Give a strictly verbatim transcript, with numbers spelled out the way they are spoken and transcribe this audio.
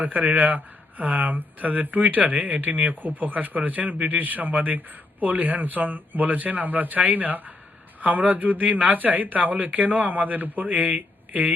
ব্যবহারকারীরা তাদের টুইটারে এটি নিয়ে ক্ষোভ প্রকাশ করেছেন। ব্রিটিশ সাংবাদিক পলি হ্যানসন বলেছেন, আমরা চাই না, আমরা যদি না চাই তাহলে কেন আমাদের উপর এই এই।